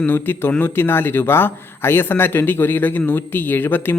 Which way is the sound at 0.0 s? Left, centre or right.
Left.